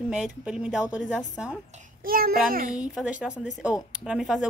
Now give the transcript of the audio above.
Médico pra ele me dar autorização pra mim fazer a extração desse... Ou, pra mim fazer.